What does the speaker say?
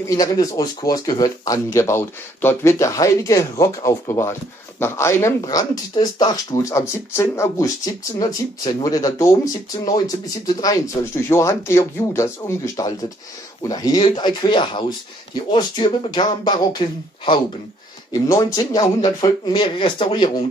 Im Inneren des Ostchors gehört angebaut. Dort wird der heilige Rock aufbewahrt. Nach einem Brand des Dachstuhls am 17. August 1717 wurde der Dom 1719 bis 1723 durch Johann Georg Judas umgestaltet und erhielt ein Querhaus. Die Osttürme bekamen barocken Hauben. Im 19. Jahrhundert folgten mehrere Restaurierungen.